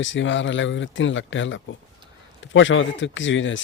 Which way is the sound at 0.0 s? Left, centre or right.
Left.